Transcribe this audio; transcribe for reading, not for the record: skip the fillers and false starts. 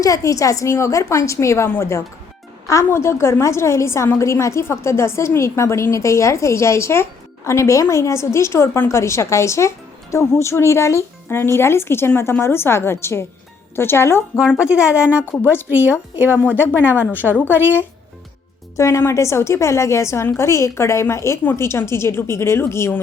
જાતની ચાસણી વગર પંચમેવા મોદક. આ મોદક ઘરમાં જ રહેલી સામગ્રીમાંથી ફક્ત 10 જ મિનિટમાં બનીને તૈયાર થઈ જાય છે અને 2 મહિના સુધી સ્ટોર પણ કરી શકાય છે. તો હું છું નિરાલી અને નિરાલીસ કિચનમાં તમારું સ્વાગત છે. તો ચાલો, ગણપતિ દાદાના ખૂબ જ પ્રિય એવા મોદક બનાવવાનું શરૂ કરીએ. તો એના માટે સૌથી પહેલાં ગેસ ઓન કરી એક કડાઈમાં એક મોટી ચમચી જેટલું પીગળેલું ઘી.